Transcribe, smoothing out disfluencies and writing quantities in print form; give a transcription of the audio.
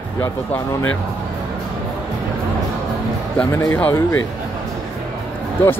Ja tota no niin, tää menee ihan hyvin. Toista.